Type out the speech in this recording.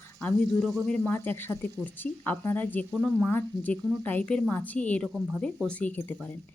আমি দু রকমের মাছ একসাথে করছি, আপনারা যে কোনো মাছ, যে কোনো টাইপের মাছই এরকমভাবে কষিয়ে খেতে পারেন।